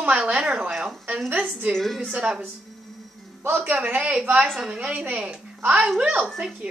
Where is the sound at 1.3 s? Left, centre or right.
Right.